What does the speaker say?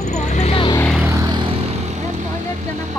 गव्हर्मेंटान toilet जेन्ना.